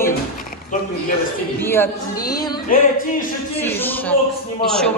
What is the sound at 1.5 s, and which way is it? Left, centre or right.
A woman's voice, centre.